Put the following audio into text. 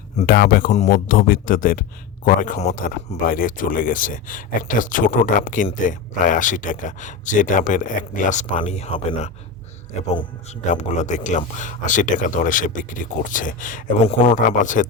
ডাব এখন মধ্যবিত্তদের ক্রয় ক্ষমতার বাইরে চলে গেছে। একটা ছোট ডাব কিনতে প্রায় ৮০ টাকা, যে ডাবের এক গ্লাস পানি হবে না। এবং ডাবগুলো দেখলাম ৮০ টাকা দরে সে বিক্রি করছে এবং কোনো ডাব আছে।